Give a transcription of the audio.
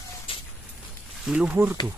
Di luhur tuh.